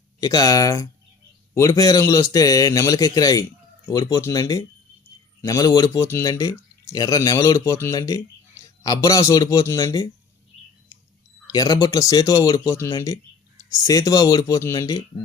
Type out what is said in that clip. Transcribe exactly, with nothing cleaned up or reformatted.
ఇక ఓడిపోయే రంగులు వస్తే నెమలికెక్కిరాయి ఓడిపోతుందండి, నెమలి ఓడిపోతుందండి, ఎర్ర నెమలి ఓడిపోతుందండి, అబ్రాస్ ఓడిపోతుందండి, ఎర్రబొట్ల సేతువ ఓడిపోతుందండి, సేతువ ఓడిపోతుందండి.